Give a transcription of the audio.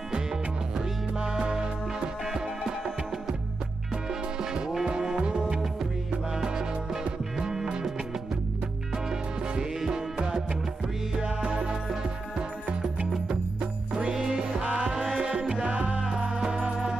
Free man, oh free man, say you got to free I and I.